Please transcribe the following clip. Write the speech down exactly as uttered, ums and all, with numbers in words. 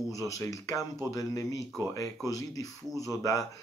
Se il campo del nemico è così diffuso da